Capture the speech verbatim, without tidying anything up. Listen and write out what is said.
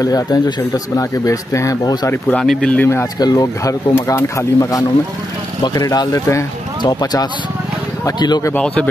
चले जाते हैं जो शेल्टर्स बना के बेचते हैं। बहुत सारी पुरानी दिल्ली में आजकल लोग घर को मकान, खाली मकानों में बकरे डाल देते हैं, सौ पचास किलो के भाव से।